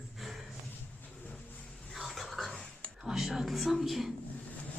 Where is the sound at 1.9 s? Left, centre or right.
Centre.